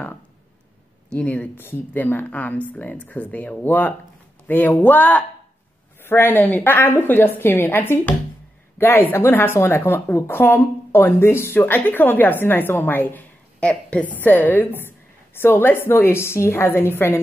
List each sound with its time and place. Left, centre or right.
1.1 s speech: centre
1.6 s a woman's voice: left
13.6 s speech: centre; by 17.2 s left